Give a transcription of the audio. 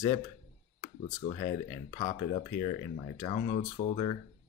Let's go ahead and pop it up here in my downloads folder.